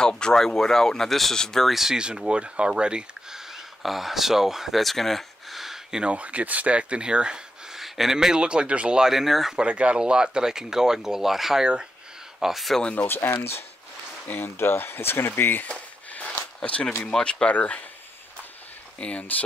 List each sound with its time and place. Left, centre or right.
0.2 s speech: centre
1.7 s speech: centre
2.0 s speech: centre
6.1 s speech: right
7.8 s speech: centre
9.1 s speech: centre
9.6 s speech: right; by 11.6 s centre
11.6 s speech: centre
12.4 s speech: centre
12.9 s speech: left
15.7 s a sound: left
16.5 s speech: left
18.9 s speech: left